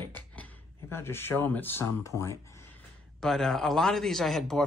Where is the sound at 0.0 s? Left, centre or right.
Centre.